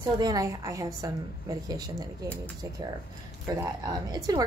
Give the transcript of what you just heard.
So then I have some medication that they gave me to take care of for that. It's been working.